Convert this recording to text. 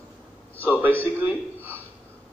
So basically,